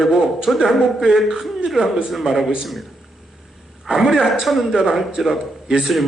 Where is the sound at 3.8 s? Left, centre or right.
Centre.